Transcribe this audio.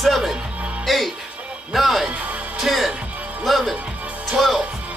7, 8, 9, 10, 11, 12.